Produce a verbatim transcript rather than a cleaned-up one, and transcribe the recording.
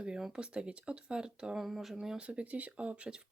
Sobie ją postawić otwartą, możemy ją sobie gdzieś oprzeć.